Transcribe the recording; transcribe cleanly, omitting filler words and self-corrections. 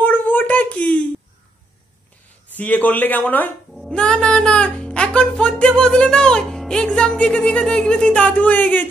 করবোটা কি? সিএ করলে কেমন হয়? না না না, এখন পড়তে বসলে নয়, এক্সাম দিকে দিকে দেখবি তুই দাদু হয়ে গেছিস।